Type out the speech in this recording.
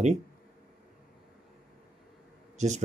Just